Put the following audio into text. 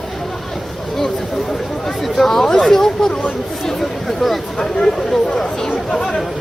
А ось і охоронці. Хлопці.